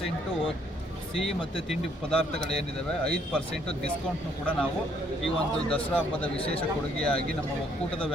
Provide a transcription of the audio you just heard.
ಸಿಹಿ ಮತ್ತು ತಿಂಡಿ ಪದಾರ್ಥಗಳೇನಿದ್ದಾವೆ, 5% ಡಿಸ್ಕೌಂಟ್ನು ಕೂಡ ನಾವು ಈ ಒಂದು ದಸರಾ ಹಬ್ಬದ ವಿಶೇಷ ಕೊಡುಗೆಯಾಗಿ ನಮ್ಮ ಒಕ್ಕೂಟದ.